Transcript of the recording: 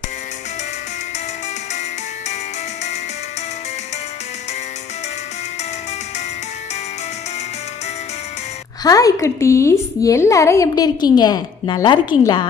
Hi குட்டீஸ், எல்லாரும் எப்படி இருக்கீங்க? நல்லா இருக்கீங்களா?